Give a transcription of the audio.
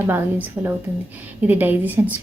బాగా యూస్ఫుల్ అవుతుంది. ఇది డైజెషన్.